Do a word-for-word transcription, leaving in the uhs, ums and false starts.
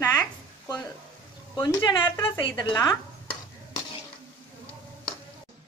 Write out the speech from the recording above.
Snacks கொஞ்ச நேரத்தில் செய்திடலாம்.